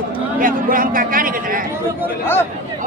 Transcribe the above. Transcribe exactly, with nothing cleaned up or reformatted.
हम का नहीं कहते।